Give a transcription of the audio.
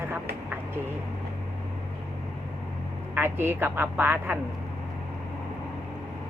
นะครับ อาเจกับอาปาท่าน